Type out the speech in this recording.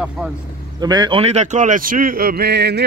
La France. Mais on est d'accord là-dessus, mais.